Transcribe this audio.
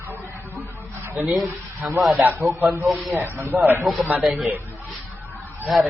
ทีนี้คำว่าดับทุกข์พ้นทุกข์เนี่ยมันก็ทุกข์มาแต่เหตุ ถ้า